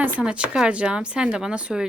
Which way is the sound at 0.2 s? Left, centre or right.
Right.